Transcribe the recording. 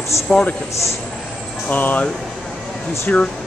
Spartacus. He's here.